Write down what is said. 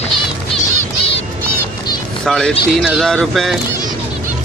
3500 रुपये।